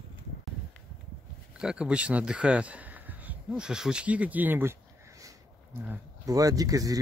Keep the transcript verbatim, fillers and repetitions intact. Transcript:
Как обычно отдыхают? Ну, шашлычки какие-нибудь. Бывает дикое зверье.